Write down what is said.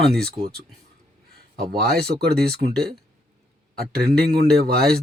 మనం తీసుకోవచ్చు. ఆ వాయిస్ ఒక్కటి తీసుకుంటే ఆ ట్రెండింగ్ ఉండే వాయిస్.